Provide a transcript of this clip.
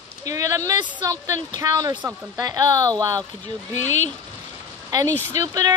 You're gonna miss something, counter something. Oh, wow, could you be any stupider?